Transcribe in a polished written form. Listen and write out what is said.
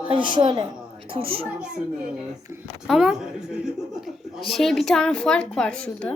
Hadi şöyle turşu. Ama şey, bir tane fark var şurada.